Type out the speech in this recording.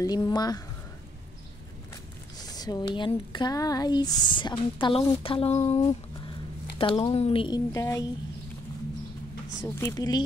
Lima. So, yan guys, ang talong-talong. Talong ni Inday. So, pipili.